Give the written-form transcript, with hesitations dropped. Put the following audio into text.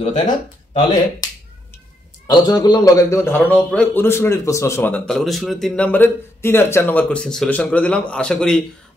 তাই না? তাহলে আলোচনা করলাম লগারিদমের ধারণা ও প্রয়োগ, অনুশীলনীর প্রশ্ন সমাধান। তাহলে অনুশীলনী 3 নম্বরের 3 আর 4 নম্বর কোশ্চেন সলিউশন করে দিলাম। আশা করি।